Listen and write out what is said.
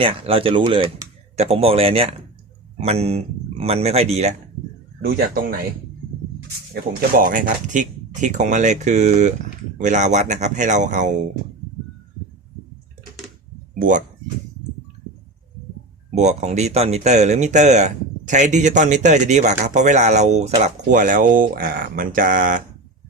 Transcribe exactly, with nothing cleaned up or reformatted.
เนี่ยเราจะรู้เลย แต่ผมบอกเลยอันเนี้ย มันมันไม่ค่อยดีแล้ว ดูจากตรงไหน เดี๋ยวผมจะบอกให้ครับ trick trick ของมันเลยคือเวลาวัดนะครับ ให้เราเอา บวก บวกของดิจิตอลมิเตอร์หรือมิเตอร์ ใช้ดิจิตอลมิเตอร์จะดีกว่าครับ เพราะเวลาเราสลับขั้วแล้วอ่ามันจะ